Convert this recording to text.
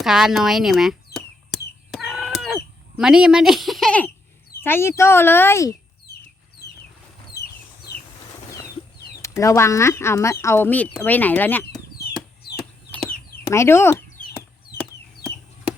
ขาน้อยเนี่ยไหม มานี่มานี่ ใช้อีโต้เลย ระวังนะ เอามาเอามีดไว้ไหนแล้วเนี่ย ไหนดู